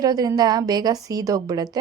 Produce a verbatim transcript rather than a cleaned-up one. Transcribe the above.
ಇರೋದ್ರಿಂದ ಬೇಗ ಸೀದೋಗ್ಬಿಡುತ್ತೆ.